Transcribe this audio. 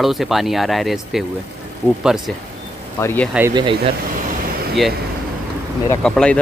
से पानी आ रहा है रेसते हुए ऊपर से। और ये हाईवे है इधर, ये मेरा कपड़ा इधर।